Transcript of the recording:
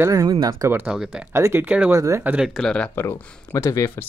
ಎಲ್ಲ ನಿಮಗೆ ಜ್ಞಾಪಕ ಬರ್ತಾ ಹೋಗುತ್ತೆ. ಅದೇ ಕಿಟ್ಕ್ಯಾಟ್ ಬರ್ತದೆ, ಅದು red colour wrapper ಮತ್ತು ವೇಫರ್ಸ್.